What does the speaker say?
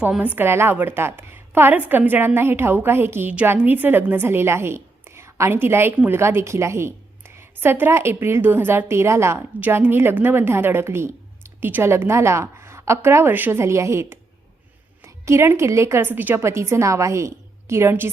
Performance करायला आवडतात. फारच कमी जणांना हे ठाऊक आहे की जान्हवीचं लग्न झालेलं आहे आणि तिला एक मुलगा देखील आहे. 17 एप्रिल 2013ला जान्हवी लग्नबंधनात अडकली. तिच्या लग्नाला 11 वर्ष झाली आहेत. किरण किल्लेकर असं तिच्या पतीचं नाव आहे. किरणची.